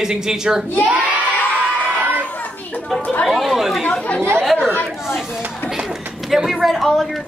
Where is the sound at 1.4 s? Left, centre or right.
Left.